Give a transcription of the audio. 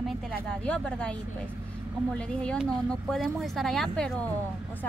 La da Dios, ¿verdad? Y pues, como le dije yo, no podemos estar allá, pero, o sea,